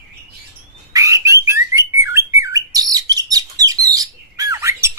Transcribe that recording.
(no speech)